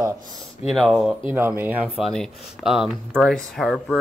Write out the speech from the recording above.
You know me, I'm funny. Bryce Harper.